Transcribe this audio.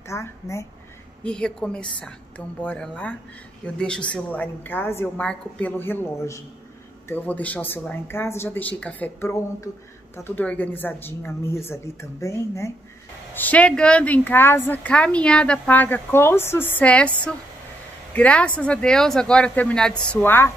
Tá, né? E recomeçar. Então, bora lá. Eu deixo o celular em casa e eu marco pelo relógio. Então, eu vou deixar o celular em casa, já deixei café pronto, tá tudo organizadinho a mesa ali também, né? Chegando em casa, caminhada paga com sucesso. Graças a Deus, agora terminar de suar.